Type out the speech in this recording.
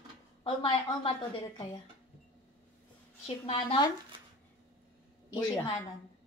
얼마 더 드릴까요? 10만 원? 몰라. 20만 원.